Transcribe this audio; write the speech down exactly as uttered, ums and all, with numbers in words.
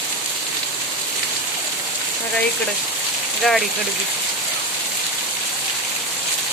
बघा इकडं गाडीकडे बी.